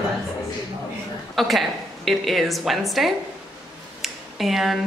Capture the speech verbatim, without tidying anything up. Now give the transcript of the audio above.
Okay, it is Wednesday, and